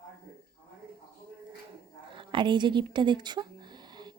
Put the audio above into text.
আর এই যে গিফটটা দেখছো,